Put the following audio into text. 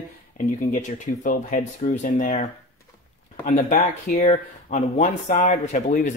And you can get your two Phillips head screws in there. On the back here, on one side, which I believe is